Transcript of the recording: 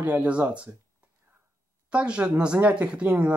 реализации. Также на занятиях и тренингах.